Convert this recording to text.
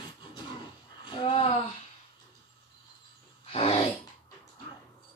Hey.